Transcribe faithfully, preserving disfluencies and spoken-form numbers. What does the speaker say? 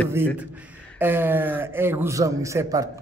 Acredito. É, é gozão, isso é parte.